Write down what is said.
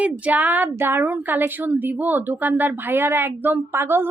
যা দারুণ কালেকশন দিব, দোকানদার ভাইয়ারা একদম পাগল।